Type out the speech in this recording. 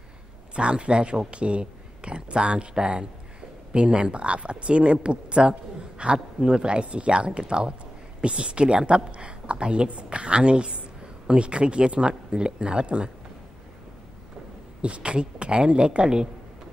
Zahnfleisch okay, kein Zahnstein. Bin ein braver Zähneputzer. Hat nur 30 Jahre gedauert, bis ich's gelernt habe. Aber jetzt kann ich's. Und ich krieg jetzt mal, na, warte mal. Ich krieg kein Leckerli.